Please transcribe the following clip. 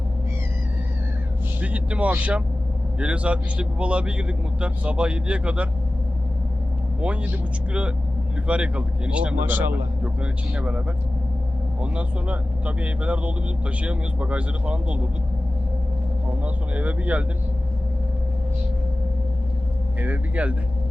Bir gittim o akşam. Gece saat 3'te bir balığa bir girdik muhtar. Sabah 7'ye kadar 17,5 kilo lüfer yakaladık eniştemle Oh, maşallah. beraber. Gökhan Elçin'le beraber. Ondan sonra tabii heybeler doldu bizim, taşıyamıyoruz. Bagajları falan doldurduk. Ondan sonra eve bir geldim. Eve bir geldim.